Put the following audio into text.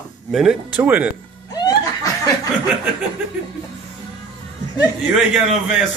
Minute to win it. You ain't got no fast.